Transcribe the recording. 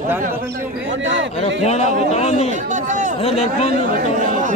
अरे कौन है बताओ नहीं, अरे लड़कों नहीं बताओ।